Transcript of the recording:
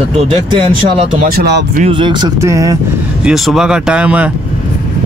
तो देखते हैं इंशाल्लाह। तो माशाल्लाह आप व्यूज़ देख सकते हैं, ये सुबह का टाइम है।